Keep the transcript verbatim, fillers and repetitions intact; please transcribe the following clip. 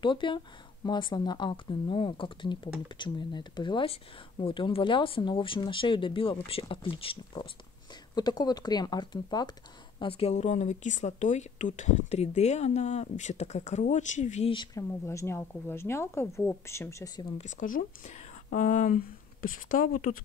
Утопия, масло на акне, но как-то не помню, почему я на это повелась. Вот, и он валялся, но, в общем, на шею добила вообще отлично просто. Вот такой вот крем Art Impact с гиалуроновой кислотой. Тут три дэ она, вся такая, короче, вещь, прям увлажнялка, увлажнялка. В общем, сейчас я вам расскажу. По составу тут.